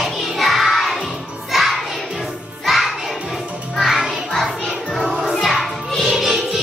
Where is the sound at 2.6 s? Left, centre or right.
Centre.